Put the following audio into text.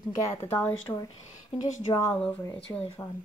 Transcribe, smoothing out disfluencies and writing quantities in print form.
Can get at the dollar store and just draw all over it. It's really fun.